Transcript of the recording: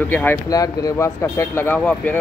जो कि high flyer गिरेबाज का सेट लगा हुआ पेयर।